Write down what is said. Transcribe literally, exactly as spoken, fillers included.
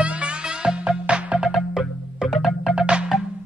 (no speech)